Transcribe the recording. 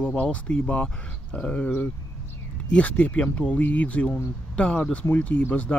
Valstībā iestiepjam to līdzi un tādas muļķības dara.